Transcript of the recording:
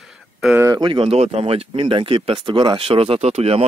Úgy gondoltam, hogy mindenképp ezt a garázs sorozatot, ugye a